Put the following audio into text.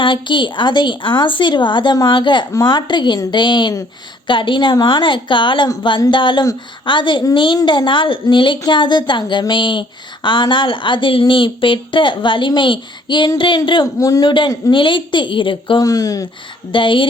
ஆக்கி அதை ஆசீர்வாதமாக மாற்றுகின்றேன். கடினமான காலம் வந்தாலும் அது நீண்ட நாள் நிலைக்காது தங்கமே. ஆனால் அதில் நீ பெற்ற வலிமை என்றென்றும் உன்னுடன் நிலைத்து இருக்கும். தைரிய.